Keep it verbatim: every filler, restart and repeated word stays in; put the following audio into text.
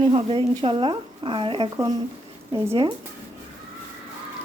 হবে ইনশাল্লাহ। আর এখন এই যে।